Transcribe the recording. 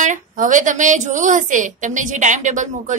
હવે તમે જોયું હશે, તમને જે ટાઈમ ટેબલ મોકલ્યું.